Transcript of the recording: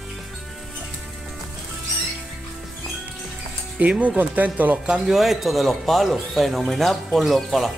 Y muy contento, los cambios estos de los palos, fenomenal por las